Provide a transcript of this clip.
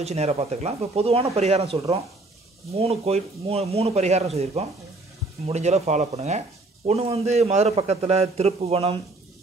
வச்சு நேராக பார்த்துக்கலாம். இப்போ பொதுவான பரிகாரம் சொல்கிறோம். 3 கோயில் 3 பரிகாரம் சொல்லியிருக்கோம். முடிஞ்சளவு ஃபாலோ பண்ணுங்கள். ஒன்று வந்து மதுரை பக்கத்தில் திருப்புவனம்.